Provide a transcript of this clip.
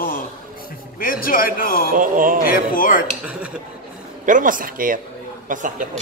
Medyo ano, effort. Pero masakit. Masakit.